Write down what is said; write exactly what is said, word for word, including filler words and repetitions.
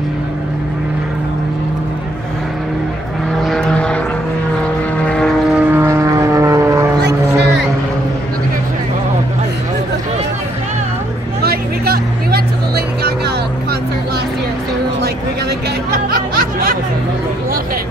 Like shirt. Look at her shirt. Oh, nice. I love the shirt. Like we got, we went to the Lady Gaga concert last year, so we were like, we gotta get. Love it.